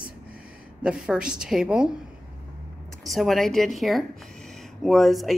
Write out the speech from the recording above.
The first table. So what I did here was I